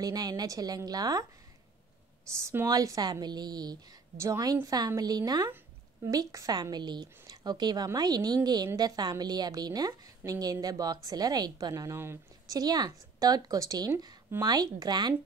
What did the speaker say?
என்ன சொல்லுங்களா? Small family. Joint ஃபேமிலினா big family. ஓகேவாம்மா? நீங்கள் எந்த ஃபேமிலி அப்படின்னு நீங்கள் இந்த பாக்ஸில் ரைட் பண்ணணும், சரியா? Third question, my grand